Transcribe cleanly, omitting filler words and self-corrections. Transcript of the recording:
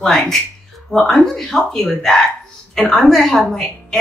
Blank. Well, I'm going to help you with that. And I'm going to have my